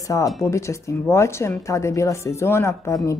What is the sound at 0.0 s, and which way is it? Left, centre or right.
Speech, left.